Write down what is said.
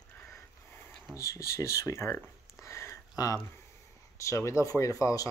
She's a sweetheart. So we'd love for you to follow us on.